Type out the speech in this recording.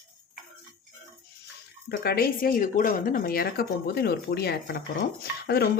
இப்போ கடைசியாக இது கூட வந்து நம்ம இறக்க போகும்போது இன்னொரு பொடி ஆட் பண்ண போகிறோம். அது ரொம்ப